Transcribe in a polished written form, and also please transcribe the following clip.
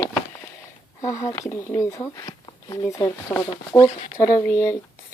하하 김민서, 김민서 이렇게 적어줬고 저를 위해.